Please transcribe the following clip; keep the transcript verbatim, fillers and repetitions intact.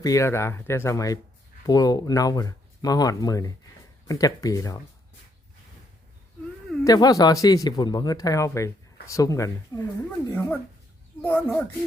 ปีแล้วล่ะแต่สมัยปู่เนาพุ่นน่ะมาฮอดมื้อนี่มันจักปีแล้ว แต่พศสี่สิบพุ่นบ่เฮ็ดไทยเฮาไปซุมกัน มันสิฮอดบ่ฮอดที่